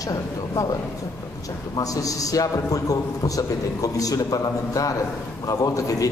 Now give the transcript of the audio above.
Certo, vabbè, certo, ma se si apre poi, sapete, in commissione parlamentare, una volta che viene